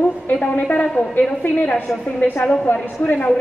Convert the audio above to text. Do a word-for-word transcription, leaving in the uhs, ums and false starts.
Eta honetarako edozein eraso zein desalojo arriskuren aurrean.